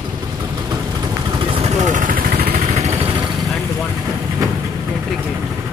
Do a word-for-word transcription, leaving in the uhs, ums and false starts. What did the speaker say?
This floor and one entry gate.